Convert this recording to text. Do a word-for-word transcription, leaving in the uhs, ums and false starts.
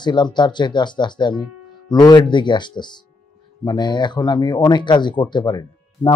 ছিলাম তার চাইতে আস্তে আস্তে আমি লোয়ের দিকে আসতেছি, মানে এখন আমি অনেক কাজই করতে পারি না।